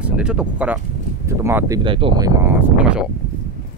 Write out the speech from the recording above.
すんで、ちょっとここからちょっと回ってみたいと思います。行きましょう。